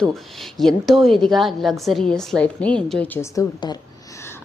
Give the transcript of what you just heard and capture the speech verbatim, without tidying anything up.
ఎంతో ఇదిగా లగ్జరియస్ లైఫ్ని ఎంజాయ్ చేస్తూ ఉంటారు.